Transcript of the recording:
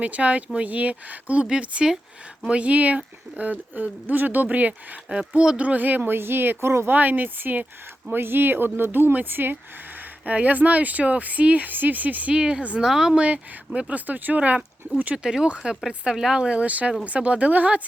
Помічають мої клубівці, мої дуже добрі подруги, мої коровайниці, мої однодумиці. Я знаю, що всі, всі, всі, всі з нами. Ми просто вчора у чотирьох представляли лише, ну, це була делегація.